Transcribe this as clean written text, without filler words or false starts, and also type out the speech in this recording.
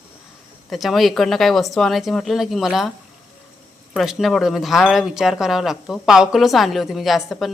त्याच्यामुळे इकडनं काही वस्तू आणायची म्हटलं ना की मला प्रश्न पडतो, म्हणजे 10 वेळा विचार करावा लागतो. पाव किलोच आणली होती मी, जास्त पण.